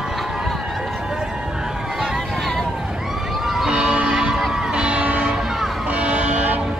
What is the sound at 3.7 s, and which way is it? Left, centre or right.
Music, right.